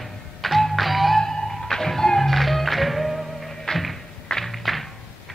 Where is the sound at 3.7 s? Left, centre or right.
Centre.